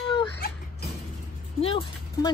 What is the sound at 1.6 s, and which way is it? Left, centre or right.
Speech, centre.